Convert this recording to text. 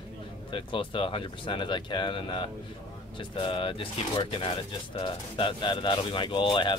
to close to 100% as I can, and just keep working at it. Just that'll be my goal. I have.